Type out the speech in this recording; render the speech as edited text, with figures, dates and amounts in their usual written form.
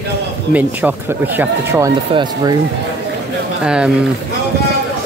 Mint chocolate, which you have to try in the first room.